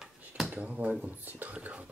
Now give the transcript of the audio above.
Ich gehe da rein und ziehe drei Karten.